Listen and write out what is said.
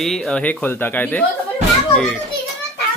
हे खोलता काय ते? गिफ्ट.